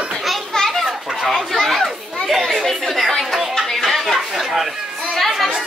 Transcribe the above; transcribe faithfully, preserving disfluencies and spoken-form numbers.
I thought it, I thought it was Yeah, it was in there.